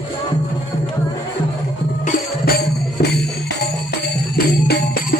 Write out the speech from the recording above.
(no speech)